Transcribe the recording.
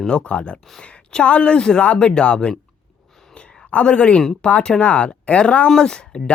நோக்காளர். Charles Robert Darwin அவர்களின் பாட்டனார் எராமஸ்.